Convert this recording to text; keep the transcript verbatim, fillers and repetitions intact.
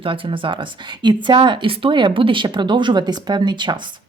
Ситуацію на зараз. І ця історія буде ще продовжуватись певний час.